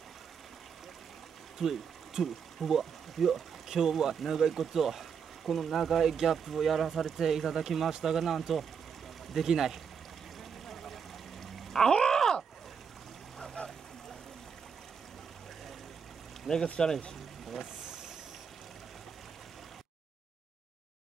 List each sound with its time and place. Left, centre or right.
1.6 s speech: centre
10.7 s a sound: centre
11.7 s groan: centre
13.6 s boat: left
16.5 s speech: centre